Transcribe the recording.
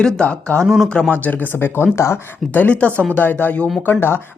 ವಿರುದ್ಧ ಕಾನೂನು ಕ್ರಮ ಜರುಗಿಸಬೇಕು ಅಂತ ದಲಿತ ಸಮುದಾಯದ ಯುವ ಮುಖಂಡ.